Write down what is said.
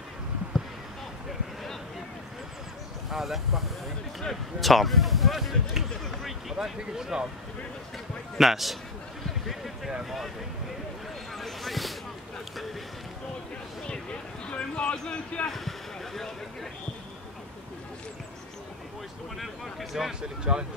Our left back, I think. Tom. I don't think it's Tom. Ness. Yeah, it might have been. Going wide, Luke, yeah. Silly challenge.